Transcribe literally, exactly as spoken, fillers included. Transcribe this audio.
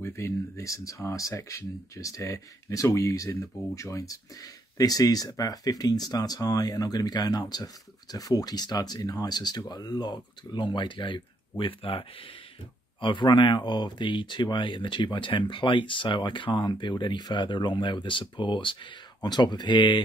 Within this entire section just here, and it's all using the ball joints. This is about fifteen studs high, and I'm gonna be going up to, to forty studs in height, so still got a long, long way to go with that. I've run out of the two eight and the two by ten plates, so I can't build any further along there with the supports. On top of here,